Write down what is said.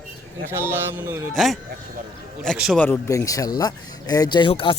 ইনশাল্লাহ মনে হয়। হ্যাঁ, 100 বার উঠবে ইনশাল্লাহ। যাই হোক।